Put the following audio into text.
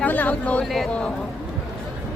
Mo na upload ulit. Oo.